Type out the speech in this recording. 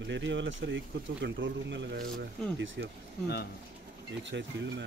Malaria वाला sir एक को तो कंट्रोल रूम में लगाया हुआ है DCF, एक शायद फील्ड में।